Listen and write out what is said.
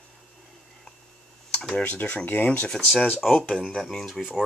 There's the different games. If it says open, that means we've